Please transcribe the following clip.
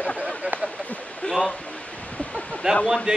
Well, that one day.